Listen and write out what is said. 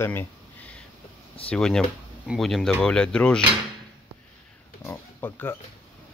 Сегодня будем добавлять дрожжи. Пока.